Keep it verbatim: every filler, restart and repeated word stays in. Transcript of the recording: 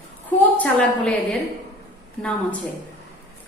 খুব চালাক বলে এদের নাম আছে।